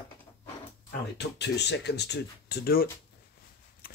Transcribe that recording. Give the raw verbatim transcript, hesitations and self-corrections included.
Only took two seconds to, to do it.